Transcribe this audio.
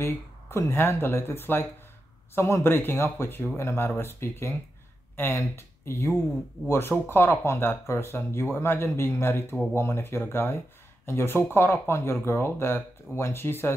Couldn't handle it. It's like someone breaking up with you, in a matter of speaking, and you were so caught up on that person. You imagine being married to a woman if you're a guy, and you're so caught up on your girl that when she says